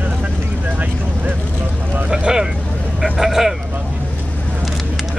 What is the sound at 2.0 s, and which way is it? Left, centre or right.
Vehicle, centre.